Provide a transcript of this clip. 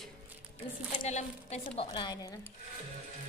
Ni simpan dalam pencil box lah ada lah.